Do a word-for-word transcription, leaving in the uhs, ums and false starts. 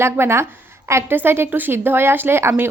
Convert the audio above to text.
লাগবে না। একটা সাইড একটু সিদ্ধ হয়ে আসলে আমি।